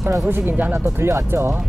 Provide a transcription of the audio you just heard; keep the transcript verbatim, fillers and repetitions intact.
그런 소식이 이제 하나 또 들려왔죠.